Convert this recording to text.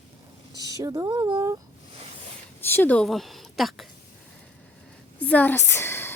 Чудово. Чудово. Так. Зараз.